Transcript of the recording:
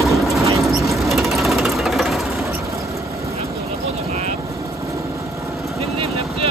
น้ำดูดแล้วพ่นออกมาครับ นิ่มๆนะเครื่อ